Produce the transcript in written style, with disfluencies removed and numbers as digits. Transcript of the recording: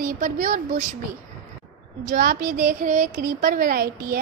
Creeper भी और Bush भी। जो आप ये देख रहे हो क्रीपर वैरायटी है।